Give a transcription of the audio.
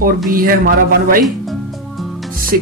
और b है हमारा 1/6।